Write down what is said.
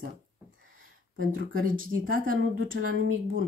Pentru că rigiditatea nu duce la nimic bun.